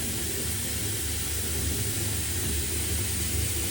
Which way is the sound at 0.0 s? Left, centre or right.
Centre.